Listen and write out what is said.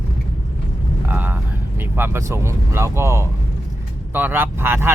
มีความประสงค์เราก็ต้อนรับพาท่าน